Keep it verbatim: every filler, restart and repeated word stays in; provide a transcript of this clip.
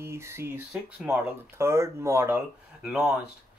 C six model, the third model launched.